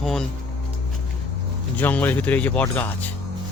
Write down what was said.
এখন জঙ্গলের ভিতরে এই যে বট গাছ।